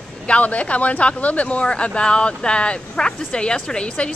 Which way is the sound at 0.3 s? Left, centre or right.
Left.